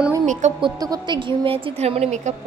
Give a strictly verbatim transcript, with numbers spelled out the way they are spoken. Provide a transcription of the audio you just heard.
আমি মেকআপ করতে করতে ঘেমে আছি, তার মানে মেকআপ।